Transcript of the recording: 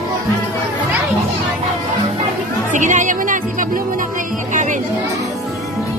Sige na, ayaw mo na. Si Pablo muna kay Karen.